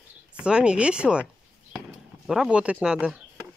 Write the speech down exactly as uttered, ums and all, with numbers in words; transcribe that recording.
С вами весело? Но работать надо.